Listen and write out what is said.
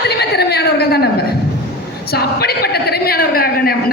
எல்லாத்துலேயுமே திறமையானவர்கள் தான் நம்ம. ஸோ அப்படிப்பட்ட திறமையானவர்களாக.